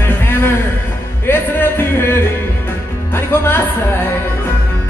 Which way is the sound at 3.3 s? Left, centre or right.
Left.